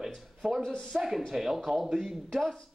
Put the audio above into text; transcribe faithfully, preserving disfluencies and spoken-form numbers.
Forms a second tail called the dust.